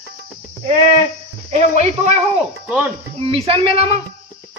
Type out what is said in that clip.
ए, वही तो है हो। कौन? मिशन मेला मा।